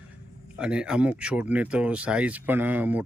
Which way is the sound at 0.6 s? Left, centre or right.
Centre.